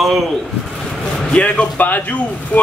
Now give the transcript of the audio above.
ये देखो बाजू।